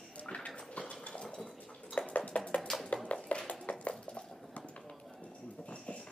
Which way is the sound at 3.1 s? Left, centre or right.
Left.